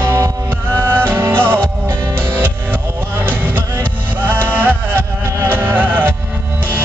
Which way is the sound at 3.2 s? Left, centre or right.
Right.